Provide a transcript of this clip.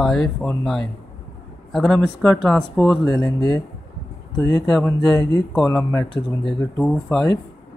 5 और 9। अगर हम इसका ट्रांसपोज ले लेंगे तो ये क्या बन जाएगी, कॉलम मैट्रिक्स बन जाएगी 2 5।